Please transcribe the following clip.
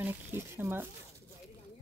I'm going to keep him up.